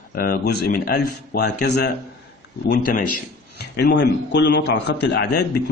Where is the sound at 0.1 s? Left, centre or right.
Left.